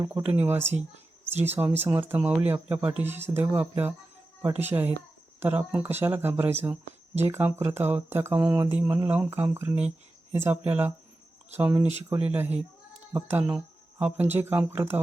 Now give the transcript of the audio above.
अक्कलकोट निवासी श्री स्वामी समर्थ माऊली आपल्या पाठीशी, सदैव आपल्या पाठीशी आहेत. तर आपण कशाला घाबरायचं? जे काम करत आहोत त्या कामामध्ये मन लावून काम करणे हेच आपल्याला स्वामींनी शिकवलेलं आहे. भक्तांनो, आपण जे काम करत आहोत.